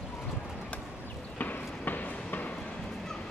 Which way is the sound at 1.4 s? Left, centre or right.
Left.